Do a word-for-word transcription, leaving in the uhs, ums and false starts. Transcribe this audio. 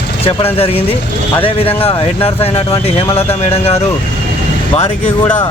చెప్పడం జరిగింది. అదేవిధంగా హెడ్ నర్స్ అయినటువంటి హేమలత మేడం గారు వారికి కూడా.